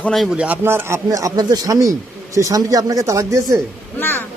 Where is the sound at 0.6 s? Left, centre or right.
Right.